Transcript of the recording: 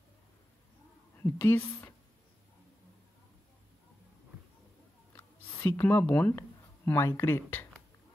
This sigma bond migrate.